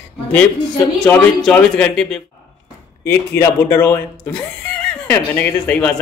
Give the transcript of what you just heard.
मतलब इतनी जमीन 24 घंटे एक खीरा वो डरो है। तो मैंने कहते सही भाषा।